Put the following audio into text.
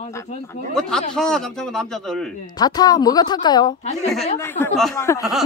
뭐 다 타, 잠깐만 남자들. 다 타. 뭐가 탈까요?